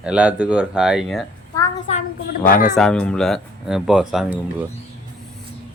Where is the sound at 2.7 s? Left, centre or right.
Centre.